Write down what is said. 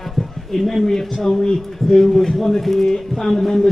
In memory of Tony, who was one of the founder members.